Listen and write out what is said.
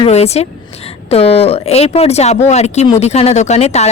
রয়েছে। তো এরপর যাব আর কি মুদিখানা দোকানে। তার